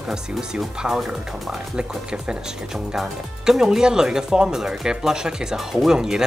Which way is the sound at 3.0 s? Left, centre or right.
Centre.